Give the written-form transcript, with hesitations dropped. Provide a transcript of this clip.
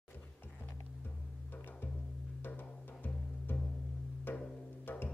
(no speech)